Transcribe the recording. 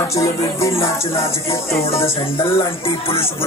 चल बेबी नाच नाच के तोड़ दे sandal, aunty police.